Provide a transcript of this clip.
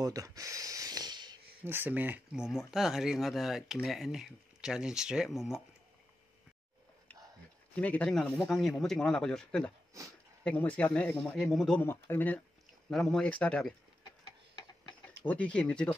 སེ་མེ་མོག་མོག་ད་ཧ་རི་ང་དང་སྐྱེ་དམན་ཨ་ནི་ཅེ་ལེན་ཇི་རེད་མོག་མོག། སྐྱེ་དམན་གྱི་ཐ་ལིང་ནང་ལ་མོག་མོག་རྐང་གཉིས། མོག་མོག་གཅིག་མོ་རང་ལག་པ་ཡོད་སྟོན་ད། एक मोमो इसके हाथ में, एक मोमो, ये मोमो, दो मोमो। अभी मैंने मेरा मोमो एक स्टार्ट है अभी। बहुत तीखी है मिर्ची तो।